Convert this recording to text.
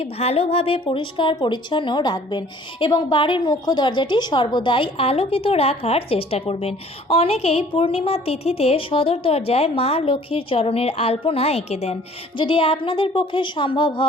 ভালোভাবে পরিষ্কার পরিচ্ছন্ন রাখবেন এবং বাড়ির মুখ্য দরজাটি সর্বদাই আলোকিত রাখার চেষ্টা করবেন। অনেকেই পূর্ণিমা তিথিতে সদর দরজায় মা লক্ষ্মীর চরণের আলপনা এঁকে দেন। যদি আপনাদের পক্ষে সম্ভব হয়।